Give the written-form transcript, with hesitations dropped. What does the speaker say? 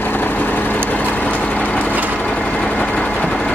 (no speech)